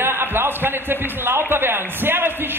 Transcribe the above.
Der Applaus kann jetzt ein bisschen lauter werden. Servus, die.